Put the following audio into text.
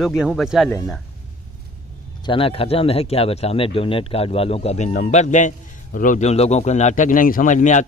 गेहूं बचा लेना, चना खत्म है, क्या बता। मैं डोनेट कार्ड वालों को अभी नंबर दें, रोज उन लोगों को नाटक नहीं समझ में आता।